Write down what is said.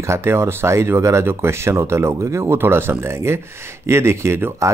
दिखाते हैं और साइज वगैरह जो क्वेश्चन होता है लोगों के वो थोड़ा समझाएंगे। ये देखिए जो।